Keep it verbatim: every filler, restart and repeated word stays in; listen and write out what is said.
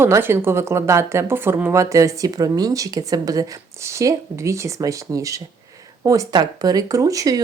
Начинку викладати, або формувати ось ці промінчики, це буде ще вдвічі смачніше. Ось так перекручую.